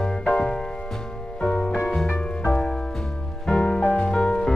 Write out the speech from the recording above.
(no speech)